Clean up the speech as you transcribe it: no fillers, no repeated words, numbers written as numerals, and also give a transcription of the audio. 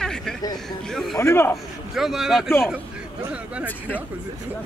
On y va. Carton.